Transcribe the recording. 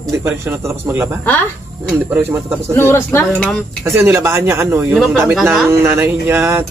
Hindi pa rin siya natatapos maglaba. Ha? Hindi pa rin siya matatapos Anong oras na? Ma'am. Kasi yung nilabahan niya, ano, yung damit ng nanay niya.